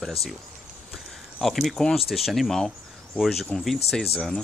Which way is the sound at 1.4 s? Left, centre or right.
Centre.